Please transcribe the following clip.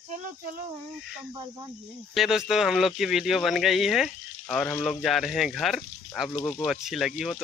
चलो चलो हम कंबल बांध लें। चलिए दोस्तों, हम लोग की वीडियो बन गई है और हम लोग जा रहे हैं घर। आप लोगों को अच्छी लगी हो तो।